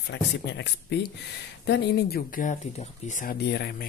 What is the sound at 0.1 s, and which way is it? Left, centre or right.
Speech, left.